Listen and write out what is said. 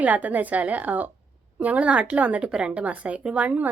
ഇല്ലാത്തതെന്ന് വെച്ചാൽ ഞങ്ങൾ നാട്ടിൽ വന്നിട്ട് ഇപ്പോൾ 2 മാസമായി. ഒരു 1